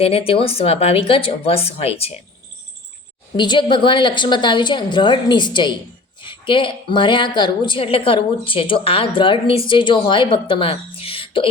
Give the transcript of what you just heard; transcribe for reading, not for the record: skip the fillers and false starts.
તેને તેઓ સ્વાભાવિક જ વશ હોય છે. બીજું એક ભગવાને લક્ષણ બતાવ્યું છે, દ્રઢ નિશ્ચય, કે મારે આ કરવું છે એટલે કરવું જ છે. જો આ દ્રઢ નિશ્ચય જો હોય ભક્તમાં તો.